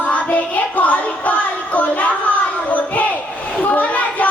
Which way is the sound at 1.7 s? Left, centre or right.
Left.